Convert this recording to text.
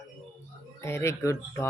Very good.